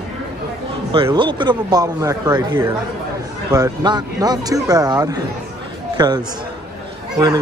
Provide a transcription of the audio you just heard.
Okay, a little bit of a bottleneck right here, but not too bad, because we're gonna